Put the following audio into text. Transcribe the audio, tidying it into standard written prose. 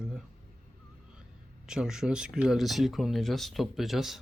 Çalışıyoruz. Güzelce silikonlayacağız, toplayacağız.